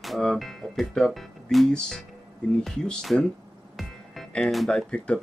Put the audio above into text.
I picked up these in Houston, and I picked up